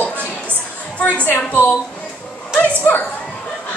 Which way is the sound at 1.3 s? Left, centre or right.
Left.